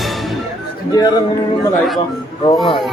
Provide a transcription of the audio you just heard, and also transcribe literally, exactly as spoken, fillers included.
Si J R ang malayo pa. Oo nga eh.